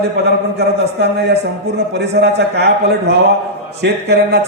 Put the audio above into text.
पदार्पण करत असताना या संपूर्ण परिसराचा कायापलट व्हावा, शेतकऱ्यांना.